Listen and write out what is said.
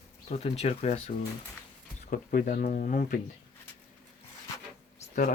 Tot încerc cu ea să scot pui, dar nu-mi prinde. Stă la